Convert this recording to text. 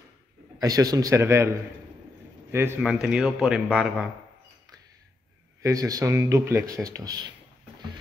Això es un cervel. Es mantenido por Embarba. Son dúplex estos.